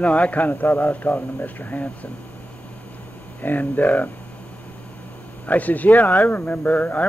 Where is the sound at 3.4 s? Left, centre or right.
Left.